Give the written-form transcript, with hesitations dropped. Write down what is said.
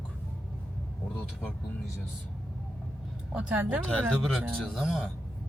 Orada otopark bulmayacağız. Otelde mi Otelde bırakacağız ama.